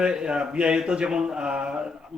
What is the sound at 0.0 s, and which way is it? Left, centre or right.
Speech, right.